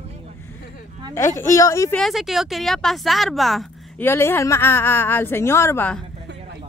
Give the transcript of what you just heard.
Y fíjense que yo quería pasar, va. Y yo le dije al señor, va.